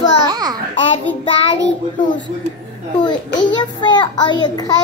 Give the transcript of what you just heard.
For everybody who is your friend or your cousin.